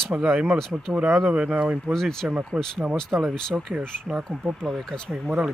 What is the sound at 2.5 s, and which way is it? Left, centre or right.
Speech, centre.